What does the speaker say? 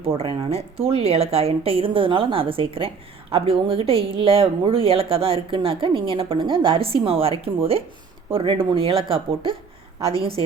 போடுறேன் நான். தூள் ஏலக்காய் என்கிட்ட இருந்ததுனால நான் அதை சேர்க்குறேன். அப்படி உங்கள்கிட்ட இல்லை, முழு ஏலக்காய் தான் இருக்குன்னாக்கா நீங்கள் என்ன பண்ணுங்கள், அந்த அரிசி மாவு அரைக்கும் போதே ஒரு 2-3 ஏலக்காய் போட்டு அதையும்.